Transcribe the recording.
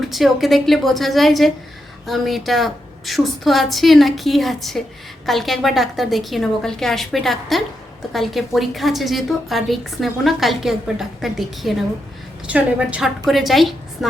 ঘুরছে, ওকে দেখলে বোঝা যায় যে মেয়েটা সুস্থ আছে না কি আছে। কালকে একবার ডাক্তার দেখিয়ে নেবো, কালকে আসবে ডাক্তার, তো কালকে পরীক্ষা আছে যেহেতু আর রিস্ক নেবো না, কালকে একবার ডাক্তার দেখিয়ে নেবো। তো চলো এবার ঝট করে যাই।